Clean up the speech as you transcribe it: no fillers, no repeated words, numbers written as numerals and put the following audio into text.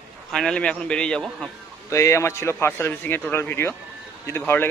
Finally আমি এখন বেরিয়ে যাবো। তো এই আমার ছিল ফার্স্ট সার্ভিসিংয়ের টোটাল ভিডিও। যদি ভালো লাগে।